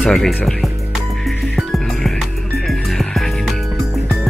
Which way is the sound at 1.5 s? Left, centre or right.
Centre.